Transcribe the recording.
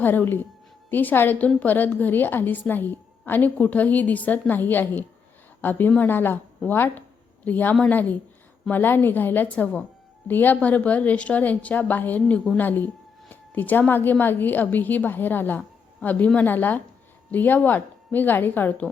हरवली. ती शाळेतून परत घरी आलीच नाही आणि कुठंही दिसत नाही आहे. अभि म्हणाला, "what?" Riya म्हणाली, "मला निघायलाच हवं." रिया भरभर रेस्टॉरंटच्या बाहेर निघून आली. तिच्या मागे मागे अभिही बाहेर आला. अभि म्हणाला, "रिया, what? मी गाडी काढतो."